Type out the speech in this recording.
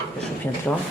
Pierwsze piętro.